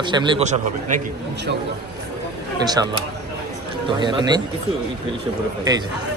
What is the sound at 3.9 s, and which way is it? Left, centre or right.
Speech, centre.